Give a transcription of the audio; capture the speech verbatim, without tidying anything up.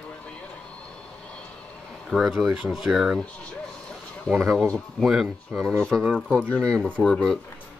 Congratulations, Jaron. One hell of a win. I don't know if I've ever called your name before, but